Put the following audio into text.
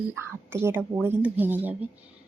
হাত থেকে এটা পড়ে কিন্তু ভেঙে যাবে।